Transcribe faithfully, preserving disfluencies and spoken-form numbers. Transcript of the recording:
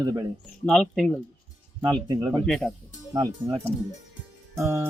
ಬೆಳೆ? ನಾಲ್ಕು ತಿಂಗಳು. ನಾಲ್ಕು ತಿಂಗಳ. ಕಂಪ್ಲೀಟ್ ಆಗ್ತದೆ. ನಾಲ್ಕು ತಿಂಗಳ ಕಂಪ್ಲೀಟ್.